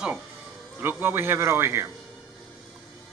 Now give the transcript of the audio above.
So, look what we have it over here.